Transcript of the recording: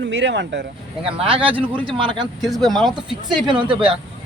మీరేమంటారు? ఇంకా నాగార్జున గురించి మనకంత తెలిసిపోయి మనమంతా ఫిక్స్ అయిపోయినాం అంతే భయ.